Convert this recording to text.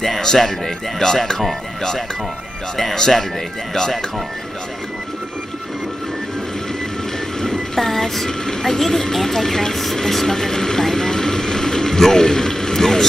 Saturday.com. Saturday.com. Buzz, are you the Antichrist they spoke of in the Bible? No, no.